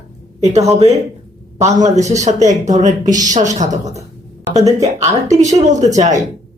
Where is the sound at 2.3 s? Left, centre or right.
Right.